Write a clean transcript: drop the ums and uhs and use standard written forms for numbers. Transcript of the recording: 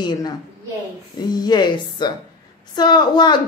Yes. Yes. So, what